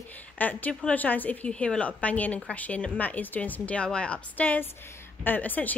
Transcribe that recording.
Do apologise if you hear a lot of banging and crashing. Matt is doing some DIY upstairs. Essentially,